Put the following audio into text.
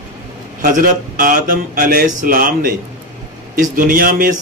हज़रत आदम अलैहिस्सलाम ने इस दुनिया में।